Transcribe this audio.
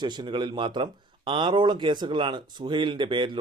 സ്റ്റേഷനുകളിൽ മാത്രം 6ഓളം കേസുകളാണ് സുഹൈലിന്റെ പേരിലുള്ളത്.